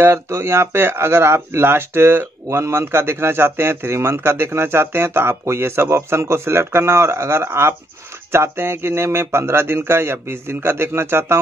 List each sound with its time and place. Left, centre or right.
0.0 s speech: right